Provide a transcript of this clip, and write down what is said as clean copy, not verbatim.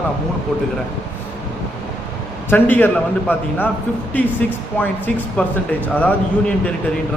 நான் 3 போட்டுக்கிறேன். சண்டிகரில் வந்து பார்த்தீங்கன்னா 56.6%, அதாவது யூனியன் டெரிட்டரின்ற.